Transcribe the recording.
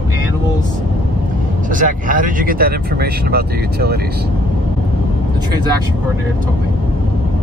Animals. So Zach, how did you get that information about the utilities? The transaction coordinator told me.